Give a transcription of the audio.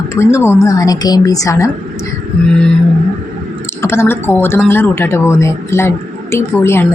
അപ്പോൾ ഇന്ന് പോകുന്നത് ആനക്കയം ബീച്ചാണ്. അപ്പോൾ നമ്മൾ കോതമംഗലം റൂട്ടായിട്ട് പോകുന്നത്. നല്ല അടിപൊളിയാണ്.